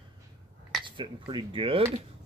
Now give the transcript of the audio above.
It's fitting pretty good.